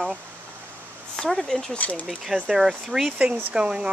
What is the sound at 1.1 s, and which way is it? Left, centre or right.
Speech, centre.